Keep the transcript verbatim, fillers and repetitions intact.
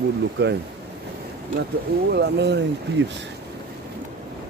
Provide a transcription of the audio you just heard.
Good look at him. Not the whole of my line, peeps.